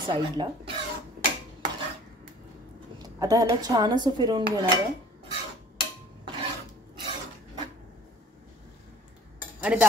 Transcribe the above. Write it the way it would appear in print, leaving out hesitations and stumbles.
साईडला. आता ह्याला छान असं फिरवून घेणार आहे आणि.